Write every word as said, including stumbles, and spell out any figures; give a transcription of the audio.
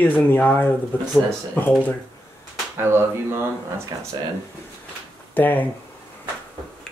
Is in the eye of the What's that say? beholder. I love you, Mom. That's kind of sad. Dang.